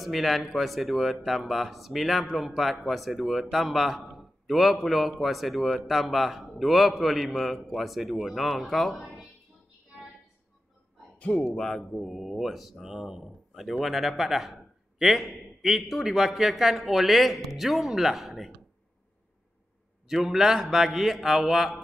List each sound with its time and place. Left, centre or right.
0.0 s speech: centre
11.1 s speech: centre
12.1 s speech: centre
20.1 s speech: centre